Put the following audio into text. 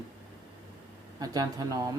อาจารย์ถนอม